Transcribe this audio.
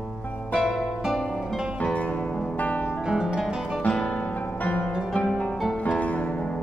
(no speech)